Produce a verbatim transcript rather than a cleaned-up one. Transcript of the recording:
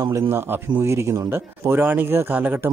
നമ്മളിന്ന് അഭിമുഖീകരിക്കുന്നുണ്ട്. പൗരാണിക കാലഘട്ടം.